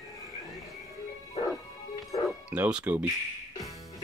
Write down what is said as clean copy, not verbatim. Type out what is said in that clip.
No, Scooby.